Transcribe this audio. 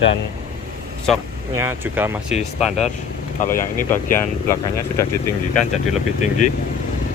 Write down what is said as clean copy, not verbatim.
Dan soknya juga masih standar. Kalau yang ini bagian belakangnya sudah ditinggikan jadi lebih tinggi.